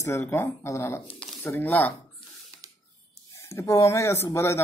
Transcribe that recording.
இருக்கும், அதனால. சரிங்களா? இப்போ ஒமேகா எஸ்க்கு பதிலாக இதை.